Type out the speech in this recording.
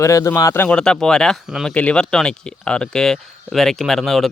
ഇത് മാത്രം കൊടുത്താൽ പോരാ, നമുക്ക് ലിവർ ടോണിക്ക് അവർക്ക് വിരയ്ക്ക് മരുന്ന്.